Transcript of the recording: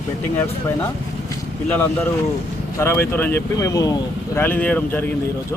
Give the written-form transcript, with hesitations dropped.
Betting apps పైన పిల్లలందరూ ఖరాబ్ అవుతారని చెప్పి మేము ర్యాలీ చేయడం జరిగింది ఈరోజు.